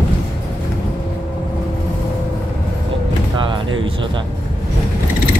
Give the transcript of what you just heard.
到了烈屿车站。